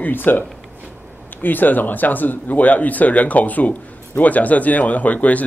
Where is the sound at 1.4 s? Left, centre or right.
Left.